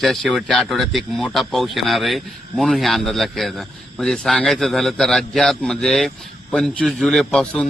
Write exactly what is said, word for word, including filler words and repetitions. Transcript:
शेवटच्या आठवड्यात एक मोठा पाऊस येणार आहे, म्हणून हे अंदाज लक्षात. म्हणजे सांगायचं झालं तर राज्यात म्हणजे पंचवीस जुलैपासून.